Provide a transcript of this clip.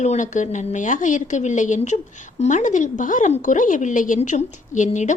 உனக்கு நன்மையாக இருக்கவில்லை என்றும் மனதில் பாரம் குறையவில்லை என்றும் என்னிடம்.